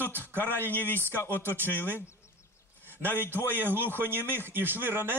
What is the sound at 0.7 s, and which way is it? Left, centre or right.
Speech, left.